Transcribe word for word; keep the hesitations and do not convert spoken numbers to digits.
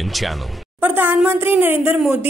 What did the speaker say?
Channel. پردھان منتری نریندر مودی۔